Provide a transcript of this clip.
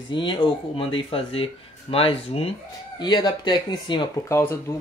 Eu mandei fazer mais um e adaptei aqui em cima por causa do